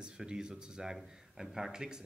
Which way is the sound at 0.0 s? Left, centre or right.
Centre.